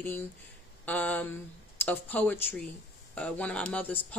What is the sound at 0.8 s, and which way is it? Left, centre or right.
Speech, centre.